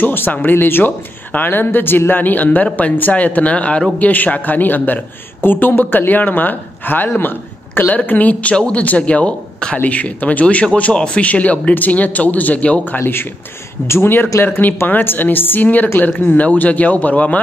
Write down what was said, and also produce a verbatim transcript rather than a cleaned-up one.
સાંભળી લેજો. આણંદ જિલ્લાની અંદર પંચાયતના આરોગ્ય શાખાની અંદર કુટુંબ કલ્યાણમાં હાલમાં ક્લર્કની ચૌદ જગ્યાઓ ખાલી છે. તમે જોઈ શકો છો, ઓફિશિયલી અપડેટ છે, અહીંયા ચૌદ જગ્યાઓ ખાલી છે. જુનિયર ક્લર્કની પાંચ અને સિનિયર ક્લર્કની નવ જગ્યાઓ ભરવામાં.